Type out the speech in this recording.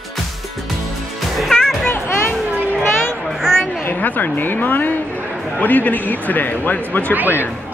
Have a name on it. It has our name on it? What are you going to eat today? What's your plan?